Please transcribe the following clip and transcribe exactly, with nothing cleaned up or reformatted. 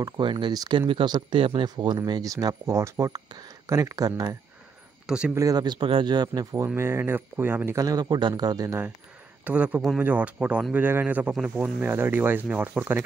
को and guys scan भी कर सकते हैं अपने फ़ोन में जिसमें आपको हॉटस्पॉट कनेक्ट करना है। तो सिंपली गाइस आप इस प्रकार जो है अपने फ़ोन में एंड आपको यहाँ पे निकालने के बाद आपको डन कर देना है। तो फिर आपके फ़ोन में जो हॉटस्पॉट ऑन भी हो जाएगा एंड आप अपने फ़ोन में अदर डिवाइस में हॉटस्पॉट कनेक्ट।